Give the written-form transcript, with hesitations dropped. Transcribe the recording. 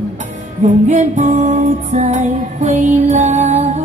永远不再回来。